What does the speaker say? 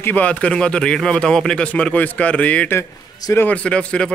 की बात करूंगा तो रेट मैं बताऊं अपने कस्टमर को, इसका रेट सिर्फ और सिर्फ।